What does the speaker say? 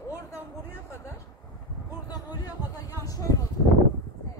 Oradan buraya kadar, buradan oraya kadar yani şöyle oturuyor.